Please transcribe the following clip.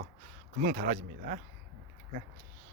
금방 달아집니다.